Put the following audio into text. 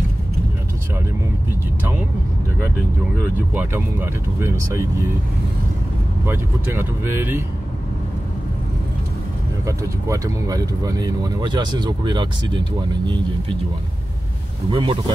Era tukyali mu Mpigi town, njagadde njongere ogikwatamu ng'ate tuva eno side bagikutte nga tuva eri, kati ogikwatemu ng'ate tuva n'eno. Wano wakyasinze okubeera accident wano nnyingi Empigi wano. Lumu emmotoka.